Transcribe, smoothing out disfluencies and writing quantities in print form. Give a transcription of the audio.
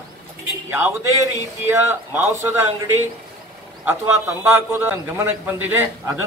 ಯಾವುದೇ ರೀತಿಯ ಮಾಂಸದ ಅಂಗಡಿ ಅಥವಾ ತಂಬಾಕುದ ಗಮನಕ್ಕೆ ಬಂದಿದೆ. ಅದನ್ನು.